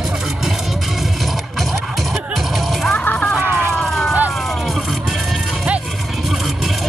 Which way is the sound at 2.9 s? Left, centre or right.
Left.